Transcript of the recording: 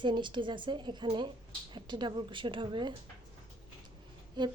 Chain stitch আছে, এখানে একটি ডাবল ক্রোশেট হবে।